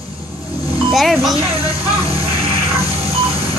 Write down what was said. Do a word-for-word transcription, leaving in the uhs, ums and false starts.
Better be.